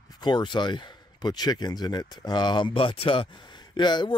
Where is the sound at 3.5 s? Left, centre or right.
Left.